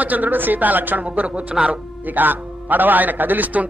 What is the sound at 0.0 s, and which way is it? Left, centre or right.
A man's voice, right.